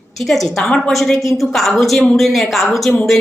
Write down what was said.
ঠিক আছে? তামার পয়সাটা কিন্তু কাগজে মুড়ে নেয়, কাগজে মুড়ে।